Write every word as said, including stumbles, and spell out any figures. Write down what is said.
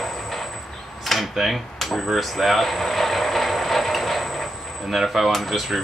Same thing, reverse that. And then if I want to just